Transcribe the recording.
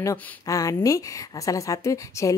Ha, ni salah satu challenge.